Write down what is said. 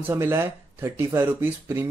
सा मिला है? 35 रुपीज।